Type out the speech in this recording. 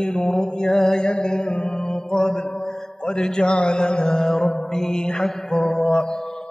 رؤياي من قبل قد جعلها ربي حقا.